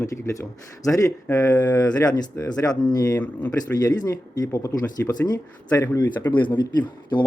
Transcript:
Тільки для цього. Взагалі, зарядні пристрої є різні і по потужності, і по ціні. Це регулюється приблизно від пів кВт.